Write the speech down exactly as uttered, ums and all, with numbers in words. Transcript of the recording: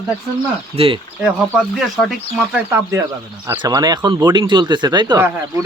দেখছেন না? জি। এই হপার দিয়ে সঠিক মাত্রায় তাপ দেওয়া যাবে না। আচ্ছা, মানে এখন বোর্ডিং চলতেছে, তাই তো? হ্যাঁ হ্যাঁ।